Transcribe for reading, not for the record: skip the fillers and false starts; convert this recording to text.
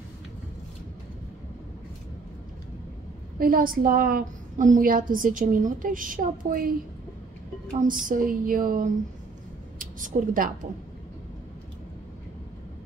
Îi las la înmuiat 10 minute și apoi am să-i scurg de apă.